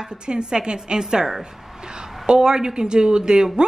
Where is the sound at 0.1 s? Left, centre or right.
Right.